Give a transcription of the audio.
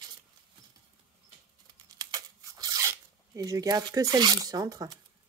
Et je garde que celle du centre.